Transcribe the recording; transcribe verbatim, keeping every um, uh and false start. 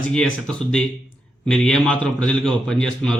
రాజకీయ చిత్తశుద్ధి, మీరు ఏమాత్రం ప్రజలకు పనిచేస్తున్నారు.